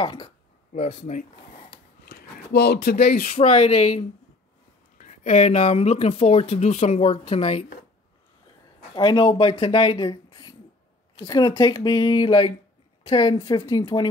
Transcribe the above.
Last night. Well, today's Friday, and I'm looking forward to do some work tonight. I know by tonight it's going to take me like 10, 15, 20